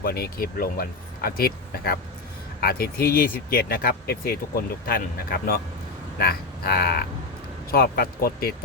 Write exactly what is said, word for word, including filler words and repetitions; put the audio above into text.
วันนี้คลิปลงวันอาทิตย์นะครับ อาทิตย์ที่ ยี่สิบเจ็ด นะครับ FC ทุกคนทุกท่านนะครับเนาะ นะถ้า ชอบก็กดติด